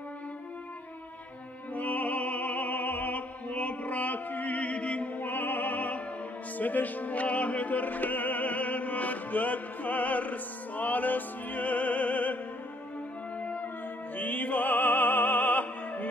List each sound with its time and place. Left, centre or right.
1.7 s music: left
13.4 s music: left